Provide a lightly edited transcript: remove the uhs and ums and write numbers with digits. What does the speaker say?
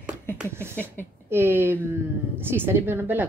Sì, sarebbe una bella